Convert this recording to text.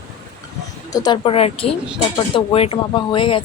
তো তারপর আর কি, তারপর তো ওয়েট মাপা হয়ে গেছে।